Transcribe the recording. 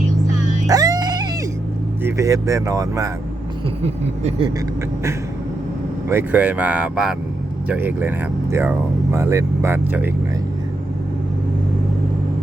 เอ้ย GPS แน่นอนมาก ไม่เคยมาบ้านเจ้าเอกเลยนะครับ เดี๋ยวมาเล่นบ้านเจ้าเอกหน่อย